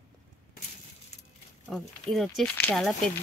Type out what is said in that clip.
ఇది వచ్చేసి చాలా పెద్ద.